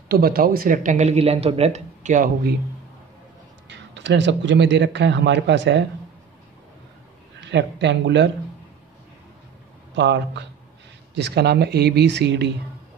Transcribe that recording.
तो बताओ इस रेक्टेंगल की लेंथ और ब्रेथ क्या होगी। तो फ्रेंड्स सब कुछ हमें दे रखा है, हमारे पास है रेक्टेंगुलर पार्क जिसका नाम है ABCD।